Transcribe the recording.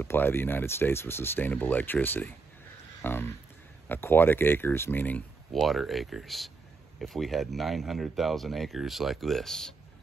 Supply the United States with sustainable electricity. Aquatic acres meaning water acres. If we had 900,000 acres like this,